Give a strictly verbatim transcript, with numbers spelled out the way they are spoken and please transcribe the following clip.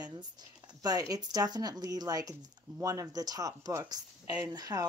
But it's definitely like one of the top books in how.